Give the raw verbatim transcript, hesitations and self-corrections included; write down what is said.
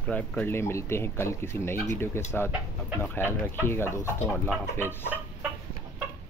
Subscribe कर लें। मिलते हैं कल किसी नई वीडियो के साथ। अपना ख्याल रखिएगा दोस्तों। अल्लाह हाफिज़।